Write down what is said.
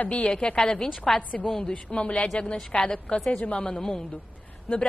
Sabia que a cada 24 segundos uma mulher é diagnosticada com câncer de mama no mundo? No